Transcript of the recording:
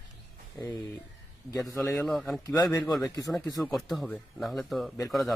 এই গিয়ে তো চলে গেল। এখন কিভাবে বের করবে, কিছু না কিছু করতে হবে, না হলে তো বের করা যাবে।